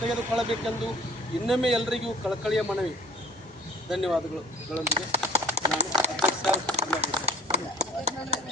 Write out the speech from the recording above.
ತೆಗೆದುಕೊಳ್ಳಬೇಕೆಂದು ಇನ್ನೊಮ್ಮೆ ಎಲ್ಲರಿಗೂ ಕಳಕಳಿಯ ಮನವಿ. ಧನ್ಯವಾದಗಳೊಂದಿಗೆ ನಾನು ಅಧ್ಯಕ್ಷ.